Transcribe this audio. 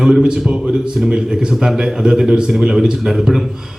ഞങ്ങൾ ഒരുമിച്ചിപ്പോൾ ഒരു സിനിമയിൽ, AK സത്താറിന്റെ അദ്ദേഹത്തിന്റെ ഒരു സിനിമയിൽ അഭിനയിച്ചിട്ടുണ്ടായിരുന്നു. ഇപ്പോഴും.